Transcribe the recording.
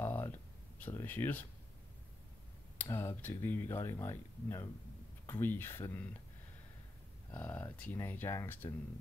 Sort of issues, particularly regarding, like, you know, grief and teenage angst and